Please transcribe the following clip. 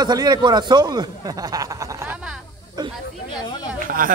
A salir el corazón. Mamá, así me hacía.